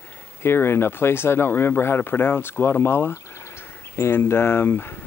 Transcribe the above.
Here in a place I don't remember how to pronounce, Guatemala. And